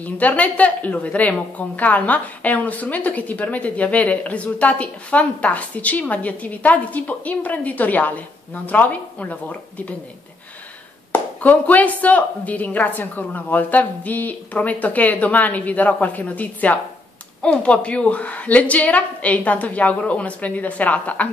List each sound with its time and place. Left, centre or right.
0.0 s a woman's voice: left
11.1 s a woman's voice: left